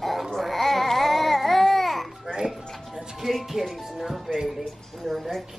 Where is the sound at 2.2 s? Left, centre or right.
Centre.